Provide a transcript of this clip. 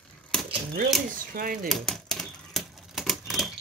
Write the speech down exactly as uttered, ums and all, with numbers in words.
Really trying to.